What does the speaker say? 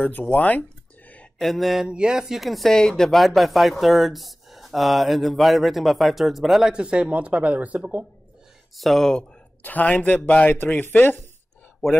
Y. And then, yes, you can say divide by 5/3 and divide everything by 5/3, but I like to say multiply by the reciprocal. So times it by 3/5. Whatever.